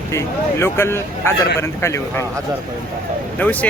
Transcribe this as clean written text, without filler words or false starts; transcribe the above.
ठीक, लोकल 1000पर्यंत खाली होत आहे. 1000पर्यंत. 900.